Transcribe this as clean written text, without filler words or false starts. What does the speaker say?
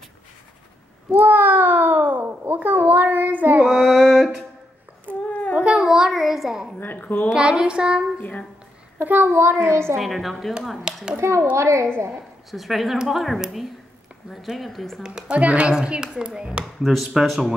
Whoa! What kind of water is that? What? What kind of water is that? Is that cool? Can I do some? Yeah. What kind of water is that? Xander, don't do a lot. Just do a What kind of water is that? It's just regular water, baby. Let Jacob do some. What kind of ice cubes is it? They're special ones.